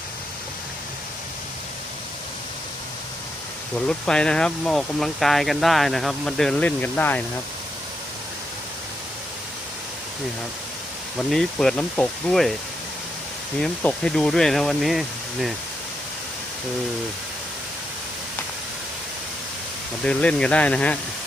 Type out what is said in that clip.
สวนรถไฟนะครับ มาออกกำลังกายกันได้นะครับ มาเดินเล่นกันได้นะครับ นี่ครับ วันนี้เปิดน้ำตกด้วย มีน้ำตกให้ดูด้วยนะวันนี้นี่ เออ มาเดินเล่นกันได้นะฮะ